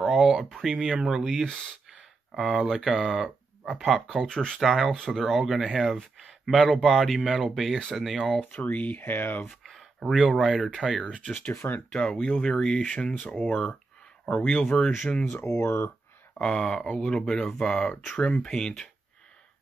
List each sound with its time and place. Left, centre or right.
0.0 s a sound: centre
0.3 s speech: centre
4.3 s speech: centre
4.6 s speech: centre
8.4 s speech: left
9.5 s a sound: centre
10.4 s speech: centre
11.9 s speech: centre
15.4 s speech: left
16.3 s speech: centre